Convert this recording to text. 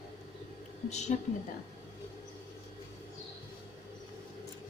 بالشكل ده.